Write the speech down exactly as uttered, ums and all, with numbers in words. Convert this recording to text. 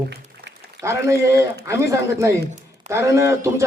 कारण हे आम्ही सांगत नाही, कारण तुमच्या.